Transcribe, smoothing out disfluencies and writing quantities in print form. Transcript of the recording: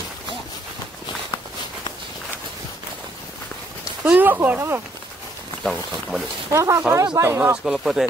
Tamo thangmani. Khoroksa tongma school o porinai.